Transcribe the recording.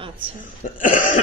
আচ্ছা।